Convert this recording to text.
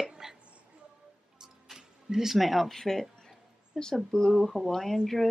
This is my outfit. It's a blue Hawaiian dress.